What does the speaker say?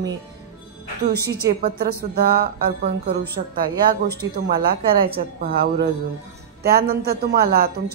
तुळशीचे पत्रसुद्धा अर्पण करू शकता. या गोष्टी तुम्हाला करायच्यात पहा आवर्जून. त्यानंतर तुम्हाला तुमच्या